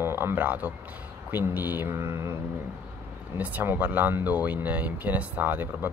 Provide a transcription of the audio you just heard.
ambrato, quindi ne stiamo parlando in piena estate.